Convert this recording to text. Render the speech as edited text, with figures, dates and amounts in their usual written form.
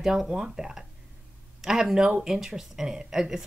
Don't want that. I have no interest in it. It's